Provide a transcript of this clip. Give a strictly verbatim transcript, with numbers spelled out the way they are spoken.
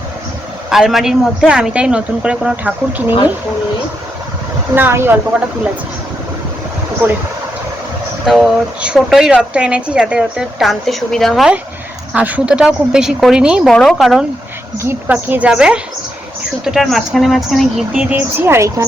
আলমারির মধ্যে। আমি তাই নতুন করে কোনো ঠাকুর কিনিনি। না, এই অল্প কটা ফুল আছে উপরে। তো ছোটই রথটা এনেছি যাতে ওতে টানতে সুবিধা হয়। আর সুতোটাও খুব বেশি করিনি বড়, কারণ গিট পাকিয়ে যাবে। সুতোটার মাঝখানে মাঝখানে গিট দিয়ে দিয়েছি। আর এইখানে।